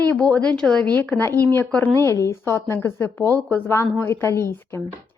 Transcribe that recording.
Був один чоловік на ім'я Корнилій, сотник з полку, званого Італійським.